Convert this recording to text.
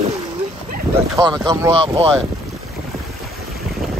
They kind of come right up high.